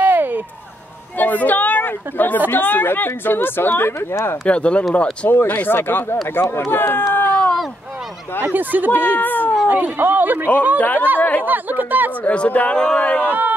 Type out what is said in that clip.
The star. Are the beads the red things on the sun, David? Yeah. Yeah, the little dots. Holy nice, crap, I got one. Wow. I can see the beads. Oh, look, oh, diamond ring. Look at that, look at that. There's a diamond ring.